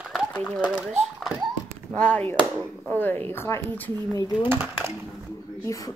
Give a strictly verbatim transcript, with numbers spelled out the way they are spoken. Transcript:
Ik weet niet wat dat is. Mario. Oké, ik ga iets hiermee doen. Hier.